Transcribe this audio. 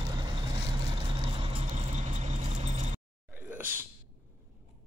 This.